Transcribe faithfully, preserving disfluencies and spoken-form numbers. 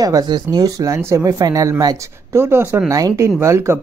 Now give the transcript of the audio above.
Versus New Zealand semifinal match two thousand nineteen World Cup.